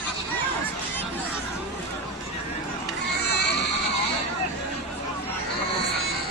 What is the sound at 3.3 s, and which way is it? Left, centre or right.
Children shouting, left.